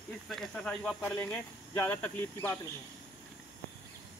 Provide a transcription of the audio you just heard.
इस एक्सरसाइज को आप कर लेंगे, ज़्यादा तकलीफ की बात नहीं है।